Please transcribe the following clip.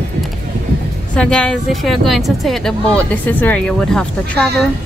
So guys, if you're going to take the boat, this is where you would have to travel.